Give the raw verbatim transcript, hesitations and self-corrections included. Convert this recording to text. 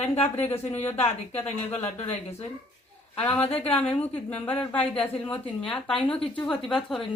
তাই ঘাবড়ে গেছেন, ওই দা দিক্কা তাই গলা ডরাই গেছেন। আর আমাদের গ্রামের মুখিত মেম্বারের বাইরে আছিল মতিন মিয়া, তাইনও কিছু প্রতিবাদ করেন।